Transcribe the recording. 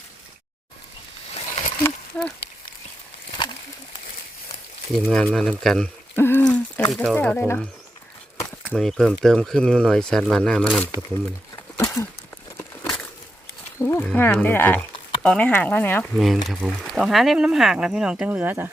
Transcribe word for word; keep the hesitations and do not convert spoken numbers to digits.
ทีมงานมานำกัน เออ คือเก่าครับผม เลยเนาะ มื้อนี้เพิ่มเติมคือมิวหน่อยสานบ้านหน้ามานำครับผมมื้อนี้ อู้งามได้ออ้ายออกในหางแล้วเนี่ย แมนครับผม ต้องหาเล่มน้ำหางแล้วพี่น้องจังเหลือจ้ะ